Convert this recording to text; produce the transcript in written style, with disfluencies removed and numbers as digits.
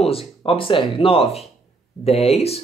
11. Observe, 9, 10,